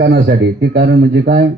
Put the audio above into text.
कारणासाठी. ते कारण म्हणजे काय?